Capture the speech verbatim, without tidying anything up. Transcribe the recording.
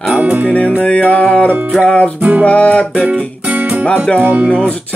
I'm working in the yard, up drives blue-eyed Becky. My dog knows the